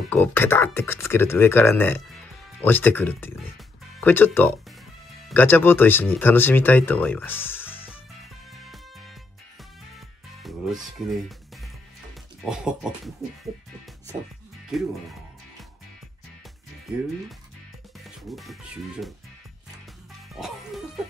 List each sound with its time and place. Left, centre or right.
0.1 s speech: centre
9.9 s music: centre
12.4 s speech: centre
14.7 s speech: centre
18.0 s speech: centre
20.3 s music: centre